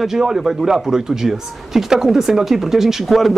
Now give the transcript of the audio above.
De óleo vai durar por 8 dias. O que está acontecendo aqui? Porque a gente guarda.